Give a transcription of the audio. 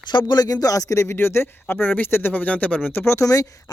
সবগুলো কিন্তু আজকের এই ভিডিওতে আপনারা বিস্তারিতভাবে জানতে পারবেন। তো প্রথমেই